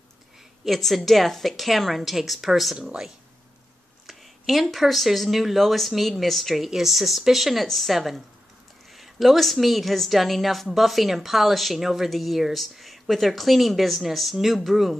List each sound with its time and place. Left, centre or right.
0.7 s a woman's voice: centre
2.8 s speech: centre
4.1 s a sound: centre
4.7 s a woman's voice: centre